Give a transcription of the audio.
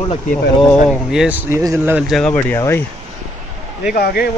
लगती है। ओहो, ये जगह बढ़िया भाई। एक आगे।